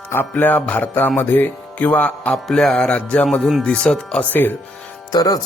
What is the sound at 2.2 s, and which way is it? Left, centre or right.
Music, centre.